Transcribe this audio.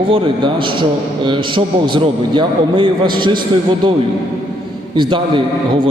Говорить, да, що Бог зробить? Я омию вас чистою водою. І далі говорить.